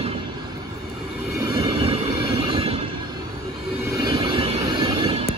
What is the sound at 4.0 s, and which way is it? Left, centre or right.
Train, centre.